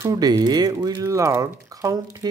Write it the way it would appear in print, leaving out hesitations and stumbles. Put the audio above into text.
Today we learn counting.